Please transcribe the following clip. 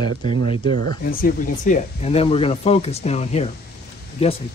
That thing right there. And see if we can see it. And then we're going to focus down here. I guess I